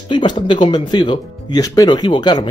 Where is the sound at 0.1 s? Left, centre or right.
Centre.